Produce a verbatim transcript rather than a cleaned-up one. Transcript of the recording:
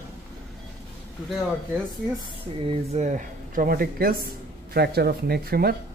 Today our case is, is a traumatic case, fracture of neck femur.